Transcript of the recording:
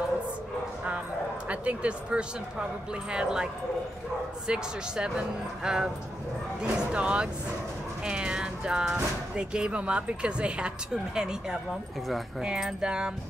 I think this person probably had like 6 or 7 of these dogs, and they gave them up because they had too many of them. Exactly. And